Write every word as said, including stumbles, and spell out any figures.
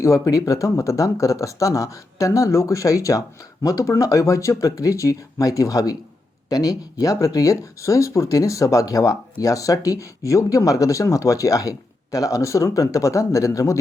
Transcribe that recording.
युवा पिढी प्रथम मतदान करत असताना त्यांना लोकशाहीच्या महत्त्वपूर्ण अविभाज्य प्रक्रियेची माहिती व्हावी, त्याने या प्रक्रियेत स्वयंस्फूर्तीने सहभाग घ्यावा, यासाठी योग्य मार्गदर्शन महत्त्वाचे आहे. त्याला अनुसरून पंतप्रधान नरेंद्र मोदी.